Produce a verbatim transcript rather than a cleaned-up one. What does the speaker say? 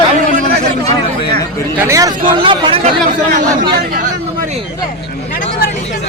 தனியார் ஸ்கூல்னா பணம் கட்டணும். இந்த மாதிரி. நடந்து வர.